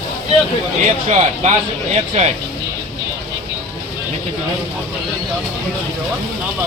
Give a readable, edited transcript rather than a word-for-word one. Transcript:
61, 62, 61.